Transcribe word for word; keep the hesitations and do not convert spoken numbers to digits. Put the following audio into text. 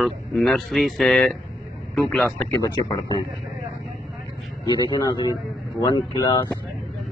Nursery से to class तक के बच्चे पढ़ते हैं। ये देखें नाज़रीन, वन क्लास।